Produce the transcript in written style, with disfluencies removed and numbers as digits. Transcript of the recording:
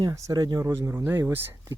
Середнього розміру, у неї ось.